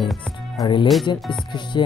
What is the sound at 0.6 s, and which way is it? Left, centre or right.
Speech, centre.